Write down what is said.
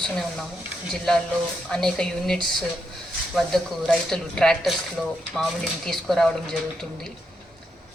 చూస్తూనే ఉన్నాము. జిల్లాల్లో అనేక యూనిట్స్ వద్దకు రైతులు ట్రాక్టర్స్లో మామిడిని తీసుకురావడం జరుగుతుంది.